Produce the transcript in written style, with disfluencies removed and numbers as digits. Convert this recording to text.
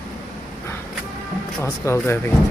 Az kaldı eve gittim.